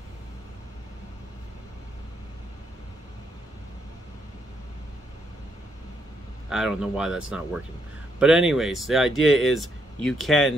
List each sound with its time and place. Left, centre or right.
6.5 s speech: centre